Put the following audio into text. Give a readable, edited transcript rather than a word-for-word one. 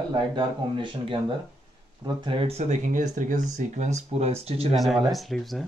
Light dark combination के अंदर पूरा थ्रेड से देखेंगे इस तरीके से सीक्वेंस पूरा स्टिच रहने वाला है। स्लीव्स हैं।